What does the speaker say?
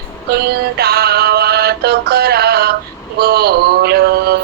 गुंतावा तो खरा बोल.